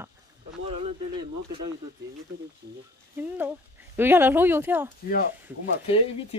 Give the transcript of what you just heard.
Có mua đó là tôi lấy mua cái đâu tôi chỉ tôi chỉ. Đâu. Dù là lú vô theo. Cũng mà thế.